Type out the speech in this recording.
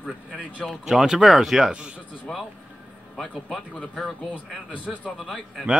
John Tavares, yes. As well. Michael Bunting with a pair of goals and an assist on the night. And